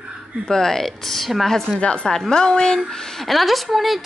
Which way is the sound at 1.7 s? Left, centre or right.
Centre.